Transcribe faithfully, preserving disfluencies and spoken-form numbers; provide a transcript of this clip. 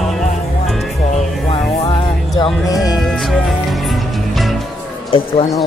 One, one, four, one, one, Dalmatians. It's one oh.